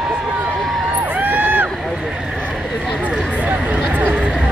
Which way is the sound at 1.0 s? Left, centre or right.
Right.